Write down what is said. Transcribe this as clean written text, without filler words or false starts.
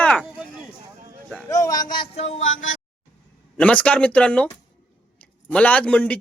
नमस्कार मित्रांनो, मला आज मंडी.